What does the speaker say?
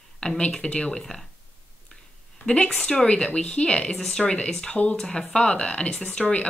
and make the deal with her. The next story that we hear is a story that is told to her father, and it's the story of